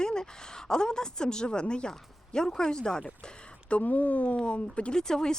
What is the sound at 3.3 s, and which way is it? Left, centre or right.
Speech, left.